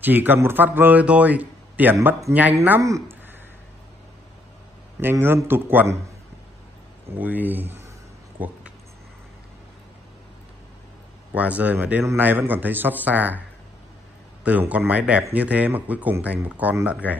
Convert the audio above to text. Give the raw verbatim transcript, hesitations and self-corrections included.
Chỉ cần một phát rơi thôi, tiền mất nhanh lắm, nhanh hơn tụt quần. Ui, cuộc qua rơi mà đến hôm nay vẫn còn thấy xót xa. Từ một con máy đẹp như thế mà cuối cùng thành một con lợn ghẻ.